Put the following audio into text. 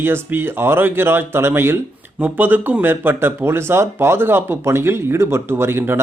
DSP Arokiyaraj தலைமையில் 30க்கும் மேற்பட்ட போலீசார் பாதுகாப்பு பணியில் ஈடுபட்டு வருகின்றனர்.